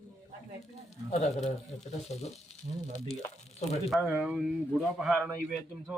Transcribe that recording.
అది అక్కడ పెట్టేస్తాను. గుడోపహార నైవేద్యం.